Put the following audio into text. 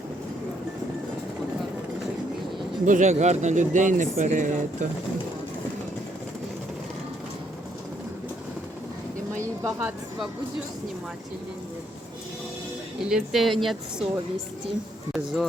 Боже, як гарно людей не перето. Ты мои богатства будешь снимать или нет? Или ты нет совести?